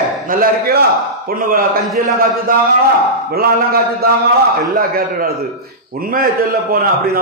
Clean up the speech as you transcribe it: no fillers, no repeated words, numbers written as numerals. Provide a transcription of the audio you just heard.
நல்லா இருக்கீங்களா? பொண்ணு கஞ்சி எல்லாம் காய்ச்சி தாங்களா, வெள்ளம் எல்லாம் காய்ச்சி தாங்களா, எல்லாம் கேட்டுடாது. உண்மையை சொல்ல போனேன் அப்படின்னா.